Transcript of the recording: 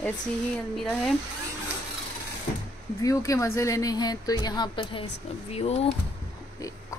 ऐसी ही अलमीरा है। व्यू के मज़े लेने हैं तो यहाँ पर है इसका व्यू, देखो।